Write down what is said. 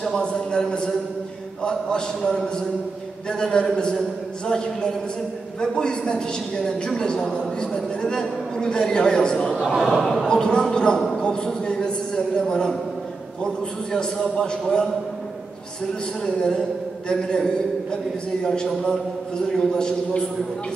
Semazenlerimizin, aşçılarımızın, dedelerimizin, zakirlerimizin ve bu hizmet için gelen cümle canların hizmetleri de Ulu Dergaha yazılır. Oturan duran, kopsuz geybetsiz evine varan, korkusuz yastığa baş koyan, sırrı sır ederin demire hü. Hepinize iyi akşamlar. Hızır yoldaşınız olsun.